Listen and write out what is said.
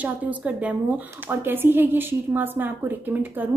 चाहते हो उसका डेमो और कैसी है ये शीट मास्क, मैं आपको रिकमेंड करूँ।